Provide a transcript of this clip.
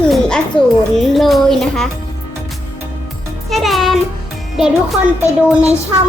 ถึงอสูรเลยนะคะ ใช่แดน เดี๋ยวทุกคนไปดูในช่อง